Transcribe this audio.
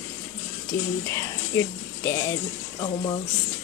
Dude, you're dead. Almost.